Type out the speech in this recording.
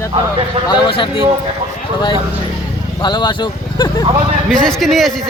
ভালোবাসার দিন, সবাই ভালোবাসুক। মিসেসকে নিয়ে এসেছে।